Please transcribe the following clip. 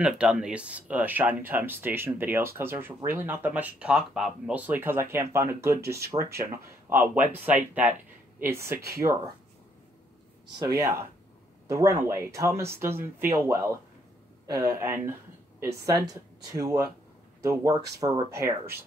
I've done these Shining Time Station videos because there's really not that much to talk about, mostly because I can't find a good description, a website that is secure. So yeah, The Runaway. Thomas doesn't feel well and is sent to the works for repairs.